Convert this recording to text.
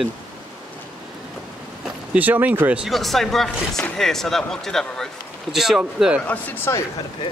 You see what I mean, Chris? You got the same brackets in here, so that one did have a roof. Did you see what I'm there? I did say it had a pit.